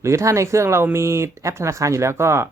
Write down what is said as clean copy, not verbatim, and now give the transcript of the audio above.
หรือถ้าในเครื่องเรามีแอปธนาคารอยู่แล้วก็